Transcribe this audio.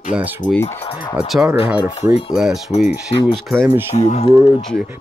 Last week. I taught her how to freak last week. She was claiming she a virgin.